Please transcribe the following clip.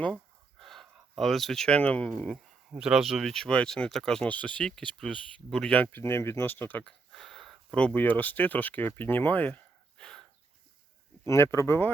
Але, звичайно, зразу відчувається не така зносостійкість, плюс бур'ян під ним відносно так пробує рости, трошки його піднімає. Не пробиває.